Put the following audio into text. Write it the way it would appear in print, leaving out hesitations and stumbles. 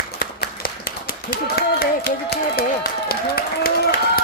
계속 쳐야 돼, 계속 쳐야 돼.